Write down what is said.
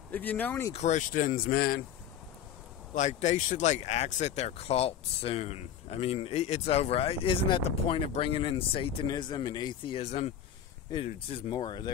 If you know any Christians, man, like, they should, like, exit their cult soon. I mean, it's over. Isn't that the point of bringing in Satanism and atheism? It's just more.